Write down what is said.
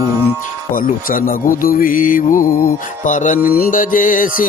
పలుచనగుదువీవు పరనింద చేసి.